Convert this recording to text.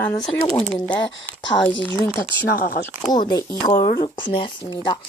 하나 사려고 했는데 다 이제 유행 다 지나가가지고 네, 이걸 구매했습니다.